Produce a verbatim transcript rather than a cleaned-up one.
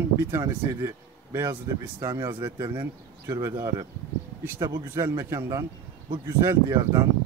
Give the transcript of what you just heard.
Bir tanesiydi Beyazıt-ı Bistami Hazretleri'nin türbedarı. İşte bu güzel mekandan, bu güzel diyardan.